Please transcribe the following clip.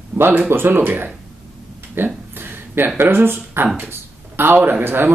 Vale, pues es lo que hay. Bien, bien, pero eso es antes. Ahora que sabemos